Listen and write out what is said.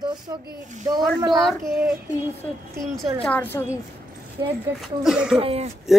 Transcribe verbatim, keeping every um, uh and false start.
दो सौ की डोर मिला के तीन सौ तीन सौ चार सौ की। ये गट्टू भी लेके आए हैं।